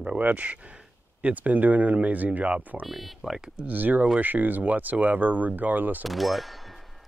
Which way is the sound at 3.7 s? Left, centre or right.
Right.